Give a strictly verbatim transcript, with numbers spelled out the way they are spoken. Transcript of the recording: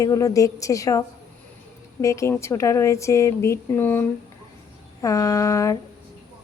এগুলো দেখছে সব। বেকিং সোডা রয়েছে, বিট নুন আর।